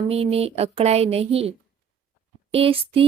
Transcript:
નમીને અકળાય નહીં. એ.